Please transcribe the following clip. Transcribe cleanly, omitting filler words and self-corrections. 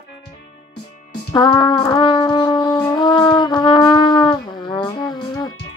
(no speech)